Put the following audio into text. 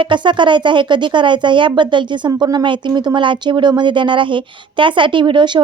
कसा करायचा आहे, कधी करायचा आहे याबद्दलची संपूर्ण माहिती मी तुम्हाला आजच्या व्हिडिओमध्ये देणार आहे. त्यासाठी व्हिडिओ.